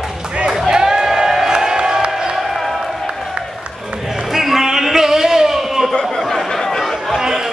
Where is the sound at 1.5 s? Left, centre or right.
Centre.